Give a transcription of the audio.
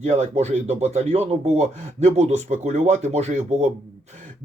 Делать, може, їх до батальйону було, не буду спекулювати, може, їх було.